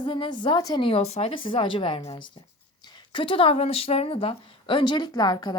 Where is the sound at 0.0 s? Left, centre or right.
Centre.